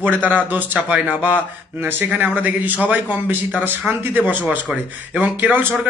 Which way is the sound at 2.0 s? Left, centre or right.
Right.